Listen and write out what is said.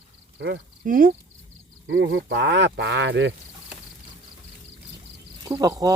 ฮะ งู งูคือปลา ปลาเด้ คือปลาค่อ